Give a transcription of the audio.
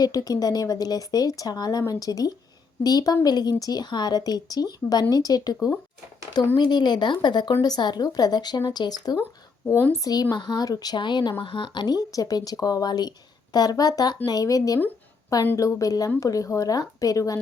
చెట్టు కిందనే వదిలేస్తే చాలా మంచిది. దీపం వెలిగించి హారతి ఇచ్చి బన్నీ చెట్టుకు 9 లేదా 11 సార్లు ప్రదక్షిణ చేస్తూ ఓం శ్రీ మహావృక్షాయ నమః అని జపించుకోవాలి. తర్వాత నైవేద్యం పండ్లు, బెల్లం, పులిహోర, పెరుగన్నం.